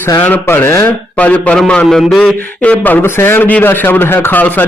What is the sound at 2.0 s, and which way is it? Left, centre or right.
Speech, centre.